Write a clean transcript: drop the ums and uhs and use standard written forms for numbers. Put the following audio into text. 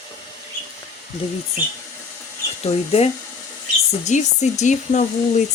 Дивіться, хто йде, сидів, сидів на вулиці.